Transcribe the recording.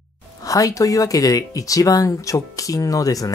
はい、というわけで、一番直近のですね、